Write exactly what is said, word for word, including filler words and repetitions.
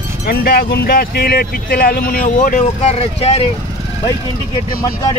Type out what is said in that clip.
அண்டா குண்டா ஸ்டீலு பித்தளை அலுமினியம் ஓடு உட்கார்ற சேரு bike indicator mudguard.